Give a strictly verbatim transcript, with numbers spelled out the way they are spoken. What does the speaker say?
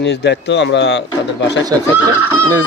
নিজ দায়িত্ব আমরা তাদের বাসায় পৌঁছে দেবো। নিজ।